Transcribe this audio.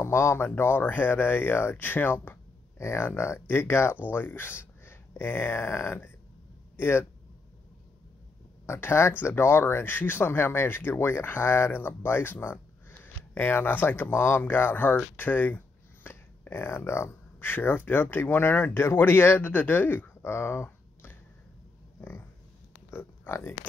A mom and daughter had a chimp, and it got loose, and it attacked the daughter, and she somehow managed to get away and hide in the basement. And I think the mom got hurt too. And sheriff deputy went in there and did what he had to do. I